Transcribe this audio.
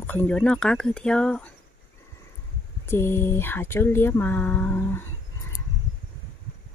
Khẩn yếu nó cá cứ theo chị hạ chơi lia mà.